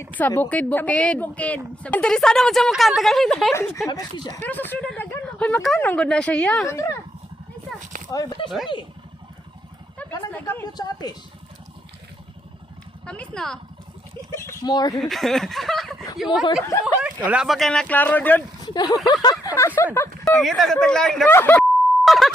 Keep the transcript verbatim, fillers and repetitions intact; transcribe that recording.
Sa bukid-bukid. Bukid. Sa Interesado mo siya mo kanta kami tayo. Pero sa syudad dagan. Hoy, makanang gud na siya ya. Ay, ba't sige. Kanang nagkapyot sa atis. Tamis na. More. You want more? Wala pa kay naklaro jud. Pangita sa taglaing.